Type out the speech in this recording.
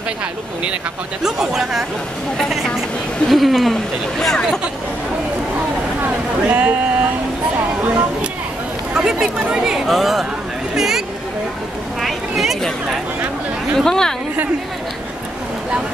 ไปถ่ายรูปหมูนี้นะครับเขาจะ รูปหมูเหรอคะ เอาพี่ปิ๊กมาด้วยดิ เออ พี่ปิ๊ก พี่เจียอยู่ไหน อยู่ข้างหลัง